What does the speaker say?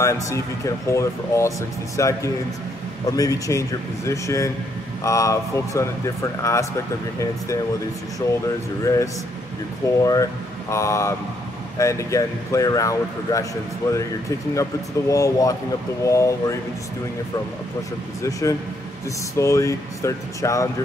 See if you can hold it for all 60 seconds, or maybe change your position. Focus on a different aspect of your handstand, whether it's your shoulders, your wrists, your core, and again, play around with progressions, whether you're kicking up into the wall, walking up the wall, or even just doing it from a push-up position. Just slowly start to challenge